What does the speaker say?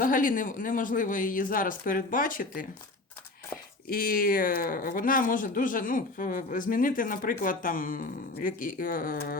Взагалі неможливо її зараз передбачити. І вона може дуже, ну, змінити, наприклад, там, які,